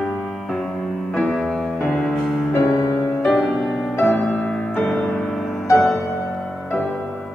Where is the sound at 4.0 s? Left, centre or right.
Left.